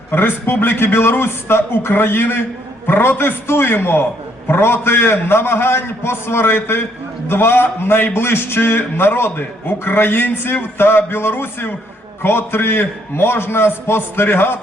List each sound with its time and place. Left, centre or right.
0.1 s a man's voice: left